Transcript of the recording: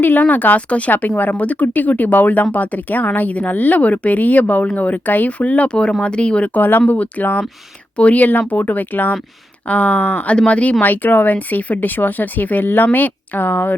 முன்னாடிலாம் நான் Costco shopping வரும்போது குட்டி குட்டி பவுல் தான் பார்த்துருக்கேன். ஆனால் இது நல்ல ஒரு பெரிய பவுலுங்க. ஒரு கை ஃபுல்லாக போகிற மாதிரி ஒரு குழம்பு ஊற்றலாம், பொரியல்லாம் போட்டு வைக்கலாம். அது மாதிரி micro oven safe, dish washer safe எல்லாமே.